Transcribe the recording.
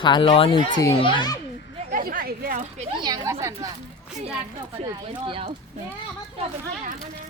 ค่ะร้อนจริงๆค่ะ เป็นอีหยังมาสั่นวะ ก๋วยเตี๋ยว